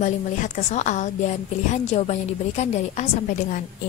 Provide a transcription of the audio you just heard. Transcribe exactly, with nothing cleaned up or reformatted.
Kembali melihat ke soal dan pilihan jawaban yang diberikan dari A sampai dengan E.